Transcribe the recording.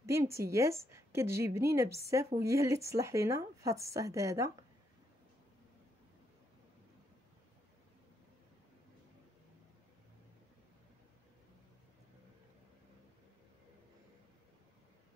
بامتياز، كتجي بنينه بزاف وهي اللي تصلح لينا في هذا الصهد هذا.